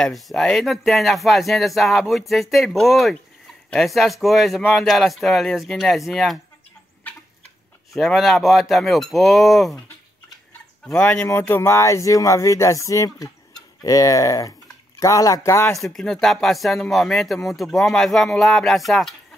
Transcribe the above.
Aí não tem na fazenda Sarrabulho, vocês têm boi. Essas coisas, mas onde elas estão ali, as guinezinhas? Chama na bota, meu povo. Vane muito mais e uma vida simples. Carla Castro, que não tá passando um momento muito bom, mas vamos lá abraçar.